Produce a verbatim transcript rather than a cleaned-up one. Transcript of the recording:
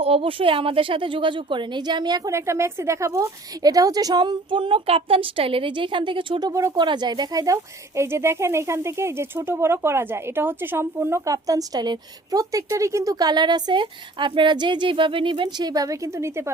অবশ্যই আমাদের সাথে যোগাযোগ করেন। এই যে আমি এখন একটা ম্যাক্সি দেখাবো, এটা হচ্ছে সম্পূর্ণ কাপ্তান স্টাইলের। এই যে এখান থেকে ছোট বড় করা যায়, দেখাই দাও। এই যে দেখেন, এখান থেকে এই যে ছোট বড় করা যায়। এটা হচ্ছে সম্পূর্ণ কাপ্তান স্টাইলের। প্রত্যেকটারই কিন্তু কালার আছে, আপনারা যে যেভাবে নেবেন সেইভাবে কিন্তু নিতে পারবেন।